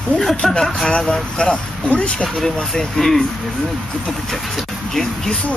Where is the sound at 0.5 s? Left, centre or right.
Centre.